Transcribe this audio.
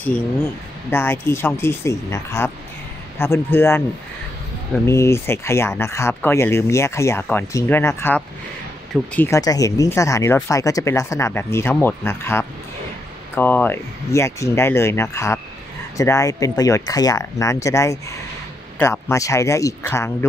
ทิ้งได้ที่ช่องที่ 4 นะครับ ถ้าเพื่อนๆมีเศษขยะนะครับ ก็อย่าลืมแยกขยะก่อนทิ้งด้วยนะครับ ทุกที่ก็จะเห็นยิ่งสถานีรถไฟก็จะเป็นลักษณะแบบนี้ทั้งหมดนะครับ ก็แยกทิ้งได้เลยนะครับ จะได้เป็นประโยชน์ขยะนั้นจะได้กลับมาใช้ได้อีกครั้ง